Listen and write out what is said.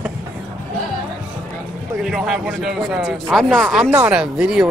You don't have one of those. I'm not a video.